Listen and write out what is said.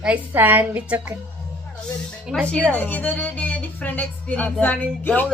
Sandwich ഒക്കെ. പക്ഷേ ഇതൊരു ഡിഫറെന്റ് എക്സ്പീരിയൻസ് ആണ് എനിക്ക്.